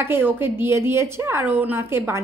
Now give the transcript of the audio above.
ওকে দিয়ে দিয়েছে আর ওনাকে।